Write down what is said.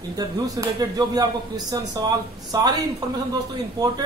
Interview से related जो भी आपको क्वेश्चन, सवाल, सारी इंफॉर्मेशन दोस्तों इंपॉर्टेंट।